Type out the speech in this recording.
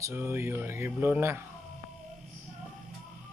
To your blow na.